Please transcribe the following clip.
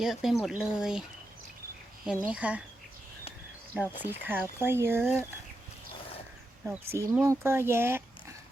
เยอะไปหมดเลย เห็นไหมคะ ดอกสีขาวก็เยอะ ดอกสีม่วงก็แยะ